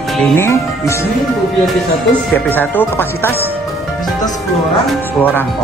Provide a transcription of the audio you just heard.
Ini Ini untuk VIP 1. VIP 1 kapasitas? Kapasitas 10 orang. 10 orang.